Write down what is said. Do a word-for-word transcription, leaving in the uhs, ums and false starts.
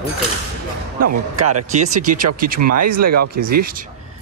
Não, cara, que esse kit é o kit mais legal que existe.